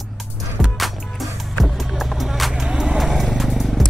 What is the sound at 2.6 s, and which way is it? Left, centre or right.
Vehicle, right.